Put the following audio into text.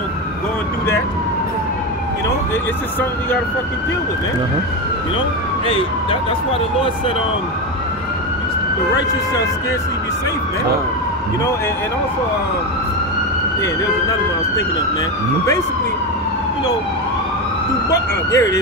Going through that, you know, it's just something you gotta fucking deal with, man. You know, hey, that's why the Lord said, the righteous shall scarcely be safe, man. You know, and also, yeah, there's another one I was thinking of, man. But basically, you know, there it is.